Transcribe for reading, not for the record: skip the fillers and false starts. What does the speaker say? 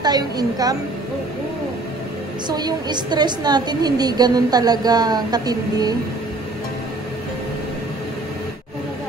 Tayong income. Oo. So, yung stress natin hindi ganun talaga katindi. Talaga.